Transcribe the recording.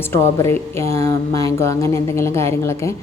Strawberry, mango അങ്ങനെ എന്തെങ്കിലും കാര്യങ്ങളൊക്കെ.